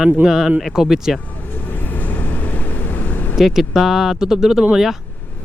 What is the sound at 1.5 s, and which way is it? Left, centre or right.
Vehicle, left.